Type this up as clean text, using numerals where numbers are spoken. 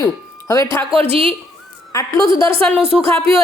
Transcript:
હવે ઠાકોરજી આટલું જ દર્શનનું સુખ આપ્યું.